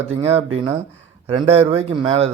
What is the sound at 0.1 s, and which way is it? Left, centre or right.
Speech, right.